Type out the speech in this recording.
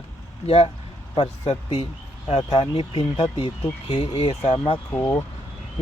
passati, atha nibbindati dukkhe, esa maggo